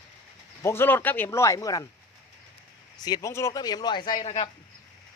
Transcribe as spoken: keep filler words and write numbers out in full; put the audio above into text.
ผงชูรสกับเอ็มร้อยเมื่อนั้น สีดผงชูรสกับเอ็มร้อยใส่นะครับ